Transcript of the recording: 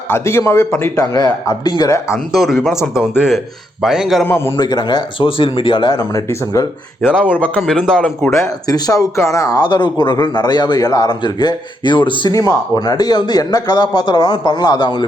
அதிகமாகவே பண்ணிட்டாங்க அப்படிங்கிற அந்த ஒரு விமர்சனத்தை வந்து பயங்கரமாக முன்வைக்கிறாங்க சோசியல் மீடியாவில் நம்ம நெட்டிசன்கள். இதெல்லாம் ஒரு பக்கம் இருந்தாலும் கூட த்ரிஷாவுக்கான ஆதரவு குரல்கள் நிறையாவே எழ ஆரம்பிச்சிருக்கு. இது ஒரு சினிமா, ஒரு நடிகை வந்து என்ன கதாபாத்திரம் வேணாலும் பண்ணலாம், அது அவங்களுக்கு.